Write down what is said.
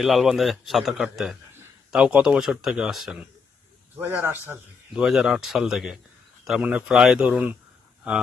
লালবাঁধে সাঁতার কাটতে? তাও কত বছর থেকে আসছেন? 2008 সাল থেকে। 2008 সাল থেকে, তার মানে প্রায় ধরুন।